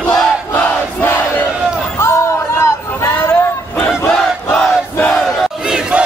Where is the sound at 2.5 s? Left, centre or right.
Left.